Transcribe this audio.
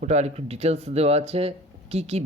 ওটা আর একটু ডিটেলস দেওয়া আছে, কি কি।